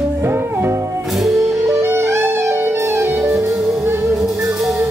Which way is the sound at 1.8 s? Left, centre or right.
Right.